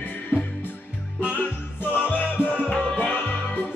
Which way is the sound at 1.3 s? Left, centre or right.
Left.